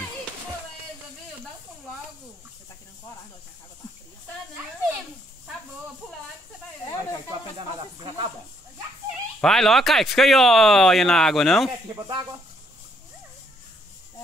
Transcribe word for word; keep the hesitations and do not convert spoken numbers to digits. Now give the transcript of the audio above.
Aí, que beleza, viu? Dá um pulo logo. Você tá querendo coragem, a água tá fria. Tá não. Tá boa, pula lá que você vai ver. Vai, Kaique, tu aprender a nadar, já tá bom. Vai logo, Kaique. Fica aí, ó, aí na água, não. Quer que riba d'água?